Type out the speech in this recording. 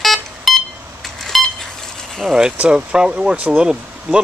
All right, so it probably works a little